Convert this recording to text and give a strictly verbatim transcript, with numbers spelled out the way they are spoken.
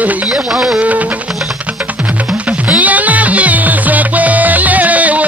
Yé wọn o. Ìyẹn náà fi sọ pé lérè wo.